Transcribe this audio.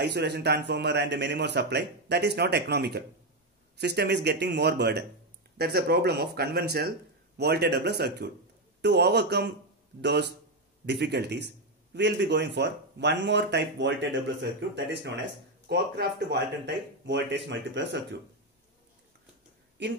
Isolation transformer and many more supply, that is not economical. System is getting more burden. That's a problem of conventional voltage doubler circuit. To overcome those difficulties, we will be going for one more type voltage doubler circuit, that is known as Cockcroft-Walton type voltage multiplier circuit. In